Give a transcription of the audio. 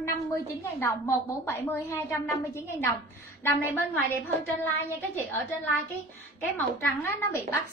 259.000 đồng, 1470 259.000 đồng. Đầm này bên ngoài đẹp hơn trên live nha các chị. Ở trên live cái màu trắng á, nó bị bắt.